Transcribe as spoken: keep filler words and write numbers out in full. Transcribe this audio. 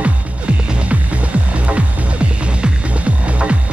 (no speech)